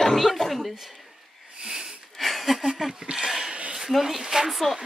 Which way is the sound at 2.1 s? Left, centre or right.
Centre.